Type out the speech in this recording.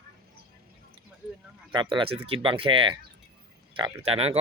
มื้ออื่นเนาะค่ะ ครับตลาดเศรษฐกิจบางแค ครับจากนั้นก็